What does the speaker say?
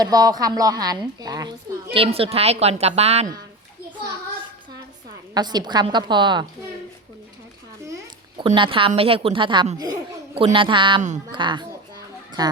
ดบอคำรอหันไปเกมสุดท้ายก่อนกลับบ้าน สร้างสรรค์ เอา10คำก็พอ คุณธรรม คุณธรรมไม่ใช่คุณธรรม คุณธรรมค่ะ ค่ะ